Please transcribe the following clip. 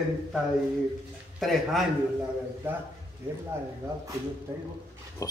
73 años, la verdad, es la edad que yo tengo.